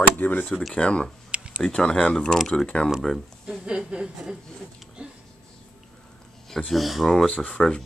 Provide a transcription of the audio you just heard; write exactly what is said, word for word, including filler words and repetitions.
Why are you giving it to the camera? Are you trying to hand the broom to the camera, baby? That's your broom. It's a fresh.